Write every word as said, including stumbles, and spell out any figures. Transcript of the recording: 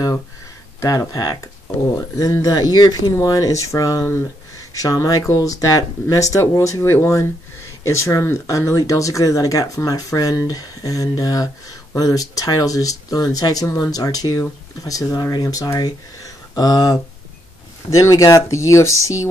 Battle Pack. Oh, then the European one is from Shawn Michaels. That messed up World Heavyweight one is from an Elite Dolce that I got from my friend, and uh, one of those titles is one of the tag team ones are two. If I said that already, I'm sorry. Uh, then we got the U F C.